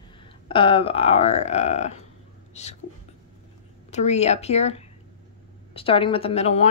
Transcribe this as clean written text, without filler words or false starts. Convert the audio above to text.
of our 3 up here, starting with the middle one.